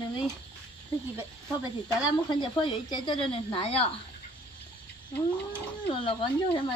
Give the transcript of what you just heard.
Đi thế gì vậy thôi về thì ta làm một khán giả phơi vậy chơi cho nên nãy ạ. Rồi là con vô mà.